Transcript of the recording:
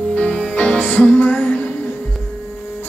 From my enemies.